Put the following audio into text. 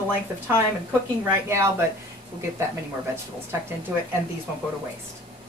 Length of time and cooking right now, but we'll get that many more vegetables tucked into it, and these won't go to waste.